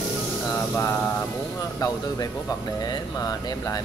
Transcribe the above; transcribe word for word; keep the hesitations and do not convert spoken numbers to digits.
à, và muốn đầu tư về cổ vật để mà đem lại.